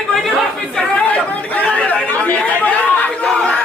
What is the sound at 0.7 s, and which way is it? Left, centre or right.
Chatter, centre.